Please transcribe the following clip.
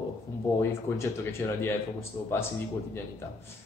Un po' il concetto che c'era dietro questo passi di quotidianità.